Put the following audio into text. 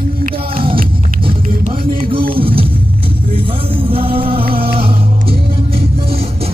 ಮನೆ ಮನೆಗೂ ತ್ರಿವರ್ಣ.